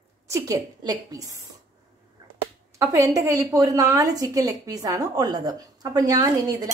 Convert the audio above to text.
Chicken leg piece. അപ്പോൾ എന്റെ കയ്യിൽ ഇപ്പോൾ ഒരു 4 ചിക്കൻ ലെഗ് പീസാണ് ഉള്ളത്. അപ്പം ഞാൻ ഇനി ഇതിൽ